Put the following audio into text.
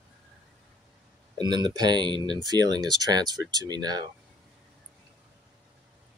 And then the pain and feeling is transferred to me now.